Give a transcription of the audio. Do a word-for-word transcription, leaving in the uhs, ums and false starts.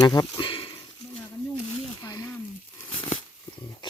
นะครับ อยากกันยุ่งเนี่ยไฟน้ำ โอเค